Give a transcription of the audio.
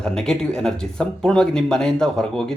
Negative energy ಸಂಪೂರ್ಣವಾಗಿ ನಿಮ್ಮ ಮನೆಯಿಂದ ಹೊರಗೋಗಿ.